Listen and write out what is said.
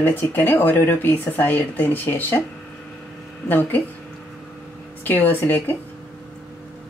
ചിക്കന് ഓരോരോ പീസസായി എടുത്തതിന് ശേഷം നമുക്ക് സ്ക്യൂവേഴ്സിലേക്ക്.